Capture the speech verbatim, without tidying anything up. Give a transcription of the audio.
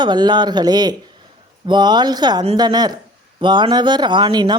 வல்லார்களே. வாழ்க அந்தணர் வானவர் ஆனினம்.